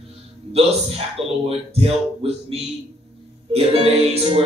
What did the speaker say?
Thus hath the Lord dealt with me in the days where